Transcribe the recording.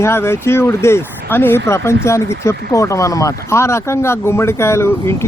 Have achieved this అని ప్రపంచానికి చెప్పుకోవటం అన్నమాట. ఆ రకంగా గుమ్మడికాయలు ఇంటి.